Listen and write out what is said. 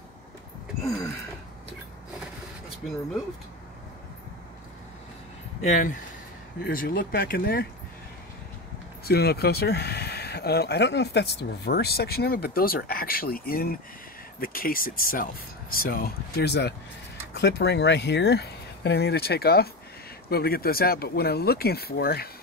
It's been removed. And as you look back in there, zoom a little closer. I don't know if that's the reverse section of it, but those are actually in the case itself. So there's a clip ring right here that I need to take off, be able to get those out. But what I'm looking for